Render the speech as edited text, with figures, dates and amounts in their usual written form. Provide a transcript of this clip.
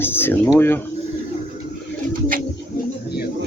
З ціною.